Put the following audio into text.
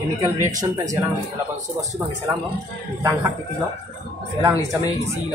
Chemical reaction pensi alangli labangso bostu abang selamlo, tanghak titilo. Lasi alangli sitame isi.